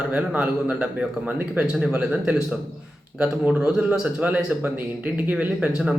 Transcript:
6,471 మందికి పెన్షన్ ఇవ్వలేదని తెలుస్తోంది. గత 3 రోజుల్లో సచివాలయ సిబ్బంది ఇంటింటికి వెళ్లి పెన్షన్.